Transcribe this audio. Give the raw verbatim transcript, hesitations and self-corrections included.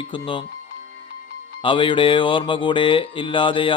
അവയുടെ ഓർമ്മ കൂടെ ഇല്ലാതെയാ.